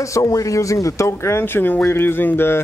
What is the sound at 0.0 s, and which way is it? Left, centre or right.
Speech, left.